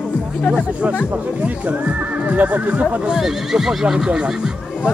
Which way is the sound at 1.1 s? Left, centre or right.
Right.